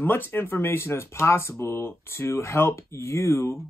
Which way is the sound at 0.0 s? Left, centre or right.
Left.